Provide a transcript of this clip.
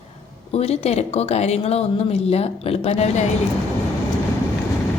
ഒരു തിരക്കോ കാര്യങ്ങളോ ഒന്നുമില്ല. വെളുപ്പാൻ രാവിലെ ആയില്ലേ.